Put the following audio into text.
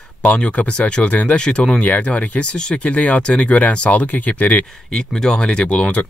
Banyo kapısı açıldığında Şito'nun yerde hareketsiz şekilde yattığını gören sağlık ekipleri ilk müdahalede bulundu.